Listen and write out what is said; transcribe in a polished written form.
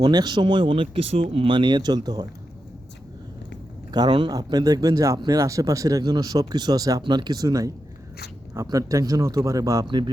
অনেক সময় অনেক কিছু মানিয়ে চলতে হয়, কারণ আপনি দেখবেন যে আপনার আশেপাশের একজনের সব কিছু আছে, আপনার কিছু নাই, আপনার টেনশন হতে পারে বা আপনি।